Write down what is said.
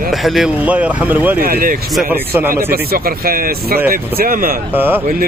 حليل الله يرحم الوالدين. صفر الصنعة سيدي. السوق رخيص، ترطيب الثمن. وان.